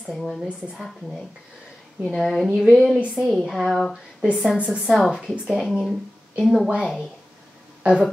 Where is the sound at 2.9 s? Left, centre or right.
Centre.